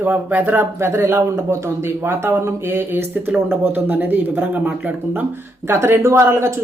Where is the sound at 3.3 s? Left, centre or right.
Right.